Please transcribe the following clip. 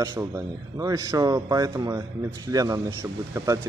Дошел до них. Ну, еще поэтому Митхленан еще будет катать.